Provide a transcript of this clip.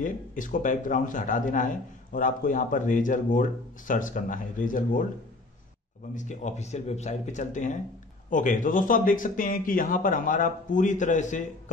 इसको बैकग्राउंड से हटा देना है और आपको यहाँ पर razor gold search करना है, रेजर गोल्ड। अब हम इसके ऑफिशियल वेबसाइट पे चलते हैं। ओके, तो दोस्तों आप देख सकते हैं कि यहाँ पर हमारा पूरी तरह से